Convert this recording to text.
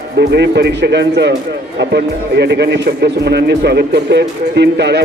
दोघेही परीक्षकांचं आपण या ठिकाणी शब्दसुमनांनी स्वागत करतोय. तीन टाळ्या.